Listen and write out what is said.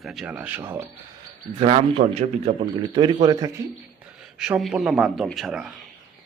জেলা শহর, গ্রামগঞ্জে বিজ্ঞাপনগুলি তৈরি করে থাকি সম্পূর্ণ মাধ্যম ছাড়া।